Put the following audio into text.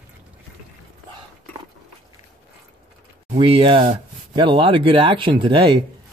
We got a lot of good action today.